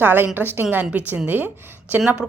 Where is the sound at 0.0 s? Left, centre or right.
Right.